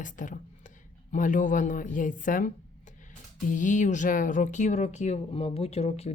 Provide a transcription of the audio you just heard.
Нестора, мальована яйцем. І їй вже років-років, мабуть, років.